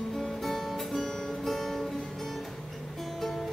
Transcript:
(no speech)